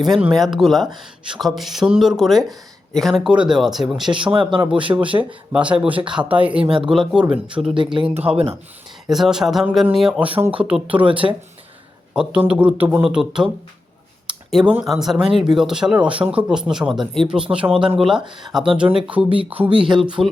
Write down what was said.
Even ম্যাথগুলা খুব সুন্দর করে এখানে করে দেওয়া আছে এবং শেষ সময় আপনারা বসে বসে বাসায় বসে খাতায় এই ম্যাথগুলো করবেন, শুধু দেখলে কিন্তু হবে না। এছাড়াও সাধারণ জ্ঞান নিয়ে অসংখ্য তথ্য রয়েছে, অত্যন্ত গুরুত্বপূর্ণ তথ্য, এবং আনসার বাহিনীর বিগত সালের অসংখ্য প্রশ্ন সমাধান। এই প্রশ্ন সমাধানগুলো আপনার জন্য খুবই খুবই হেল্পফুল।